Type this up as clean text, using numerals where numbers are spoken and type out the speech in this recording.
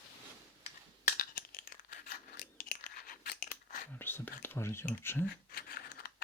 Możesz sobie otworzyć oczy.